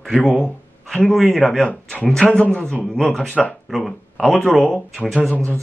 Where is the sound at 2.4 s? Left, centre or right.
Left.